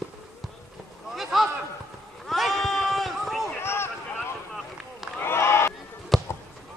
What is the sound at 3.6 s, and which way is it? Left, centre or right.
Boat, left.